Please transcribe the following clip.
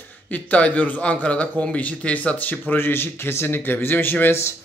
İddia ediyoruz Ankara'da kombi işi, tesisat işi, proje işi kesinlikle bizim işimiz.